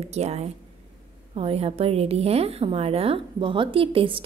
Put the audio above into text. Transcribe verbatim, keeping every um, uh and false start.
किया है। और यहाँ पर रेडी है हमारा बहुत ही टेस्टी।